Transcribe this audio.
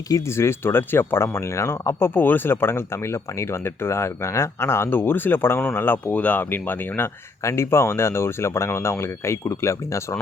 கீர்த்தி சுரேஷ் தொடர்ச்சியாக படம் பண்ணலைனாலும் அப்பப்போ ஒரு சில படங்கள் தமிழில் பண்ணிட்டு வந்துட்டு தான் இருக்காங்க. ஆனால் அந்த ஒரு சில படங்களும் நல்லா போகுதா அப்படின்னு பார்த்தீங்கன்னா கண்டிப்பாக வந்து அந்த ஒரு சில படங்கள் வந்து அவங்களுக்கு கை கொடுக்கல அப்படின்னு தான் சொல்லணும்.